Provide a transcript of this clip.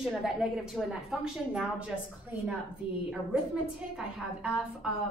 Of that -2 in that function. Now just clean up the arithmetic. I have f of